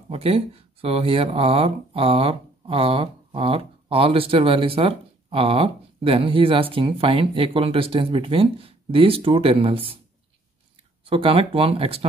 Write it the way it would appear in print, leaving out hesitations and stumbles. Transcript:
Okay, so here R, R, R, R, all resistor values are R. Then he is asking find equivalent resistance between these two terminals. So connect one external